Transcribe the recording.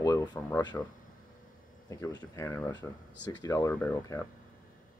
Oil from Russia. I think it was Japan and Russia. $60 a barrel cap.